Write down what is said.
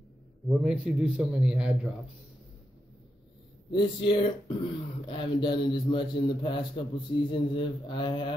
What makes you do so many ad drops? This year, I haven't done it as much in the past couple seasons if I